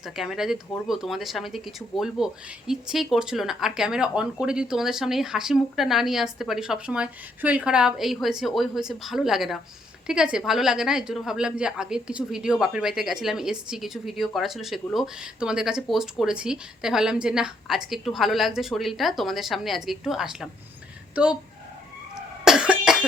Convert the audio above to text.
Camera যে ধরবো, তোমাদের সামনে যে কিছু বলবো, ইচ্ছেই করছিল না। আর ক্যামেরা অন করে যদি তোমাদের সামনে এই হাসি মুখটা না নিয়ে আসতে পারি, সবসময় শরীর খারাপ, এই হয়েছে ওই হয়েছে, ভালো লাগে না, ঠিক আছে, ভালো লাগে না। এর জন্য ভাবলাম যে আগের কিছু ভিডিও, বাপের বাড়িতে গেছিলাম, এসছি, কিছু ভিডিও করা ছিল, সেগুলো তোমাদের কাছে পোস্ট করেছি। তাই ভাবলাম যে না, আজকে একটু ভালো লাগছে শরীরটা, তোমাদের সামনে আজকে একটু আসলাম। তো।